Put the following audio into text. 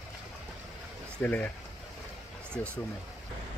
Still here, still swimming.